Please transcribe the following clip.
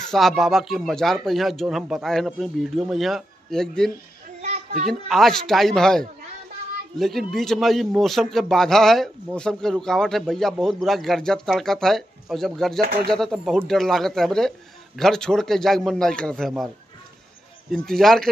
शाह बाबा के मज़ार पर यहाँ जो हम बताए हैं अपने वीडियो में यहाँ एक दिन, लेकिन आज टाइम है, लेकिन बीच में ये मौसम के बाधा है, मौसम के रुकावट है भैया, बहुत बुरा गरजत तड़कत है और जब गरजत पड़ जाता है तब बहुत डर लागत है, हमरे घर छोड़ के जाए मन नहीं करत है हमारे इंतजार के।